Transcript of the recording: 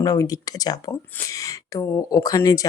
আমরা ওই দিকটা যাব। তো ওখানে।